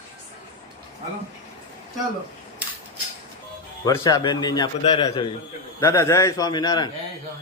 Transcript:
ચાલો. વર્ષાબેન ની અહીંયા પધાર્યા છે. દાદા, જય સ્વામિનારાયણ.